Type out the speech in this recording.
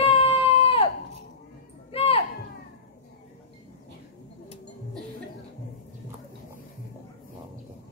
Gerak!